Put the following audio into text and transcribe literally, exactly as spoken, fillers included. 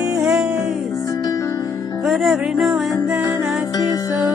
Haze. But every now and then I feel so.